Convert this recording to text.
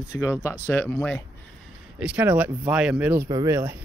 To go that certain way. It's kind of like via Middlesbrough, really.